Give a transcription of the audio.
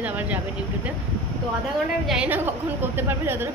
আবার যাবে ডিউটিতে। তো আধা ঘন্টা আমি জানি না কখন করতে পারবে, যতটা।